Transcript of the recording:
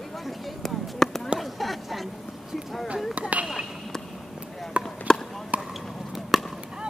We won the game already. Mine is 10. 2-10. All right. 2-10-1. Yeah, as long as I get the whole thing.